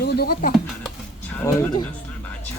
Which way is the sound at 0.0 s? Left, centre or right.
Left.